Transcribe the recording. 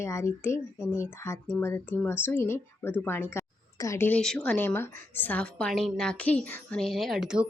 આ રીતે એને હાથની મદદથી મસળીને બધું પાણી કાઢી લઈશું અને એમાં સાફ પાણી નાખી અને એને અડધો.